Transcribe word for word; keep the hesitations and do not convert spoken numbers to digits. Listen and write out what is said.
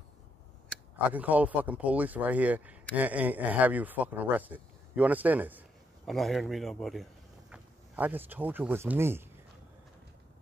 I can call the fucking police right here and, and, and have you fucking arrested. You understand this? I'm not here to meet nobody. I just told you it was me.